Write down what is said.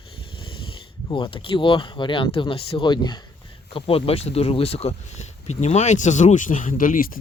О, такі варіанти в нас сьогодні. Капот, бачите, дуже високо піднімається, зручно долізти.